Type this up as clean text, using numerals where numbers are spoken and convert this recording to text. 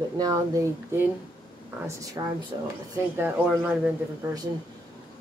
But now they did subscribe, so I think that, or it might have been a different person.